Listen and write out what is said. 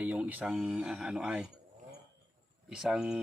Yung isang ano ay isang.